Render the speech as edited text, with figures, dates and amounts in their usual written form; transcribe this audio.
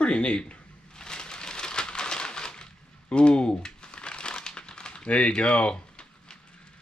Pretty neat. Ooh, there you go.